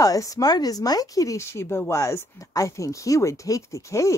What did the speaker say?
As smart as my kitty Sheba was, I think he would take the cake.